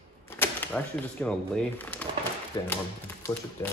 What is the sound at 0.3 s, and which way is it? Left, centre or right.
Speech, centre.